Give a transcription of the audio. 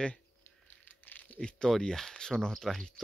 Historia, son otras historias.